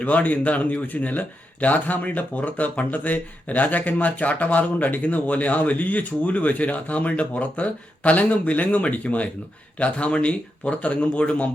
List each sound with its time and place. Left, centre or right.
0.0 s speech: left